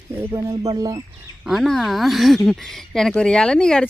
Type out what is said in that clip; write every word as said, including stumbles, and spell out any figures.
எது வேணாலும் பண்ணலாம். ஆனால் எனக்கு ஒரு இளநீ கிடச்சி.